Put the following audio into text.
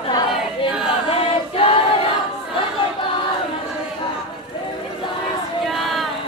Indonesia.